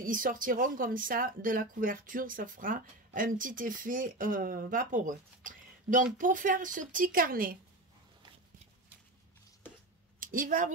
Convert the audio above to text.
Ils sortiront comme ça de la couverture, ça fera un petit effet vaporeux. Donc pour faire ce petit carnet, il va vous